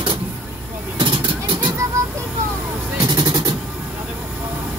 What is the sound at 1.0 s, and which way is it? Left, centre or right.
Vehicle, right.